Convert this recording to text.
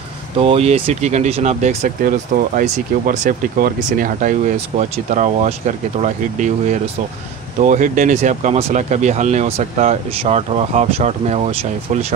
तो ये सीट की कंडीशन आप देख सकते हो दोस्तों। आईसी के ऊपर सेफ्टी कवर किसी ने हटाई हुई है, इसको अच्छी तरह वॉश करके थोड़ा हीट दी हुई है दोस्तों। तो हीट देने से आपका मसला कभी हल नहीं हो सकता, शॉर्ट और हाफ शॉर्ट में हो चाहे फुल शॉर्ट।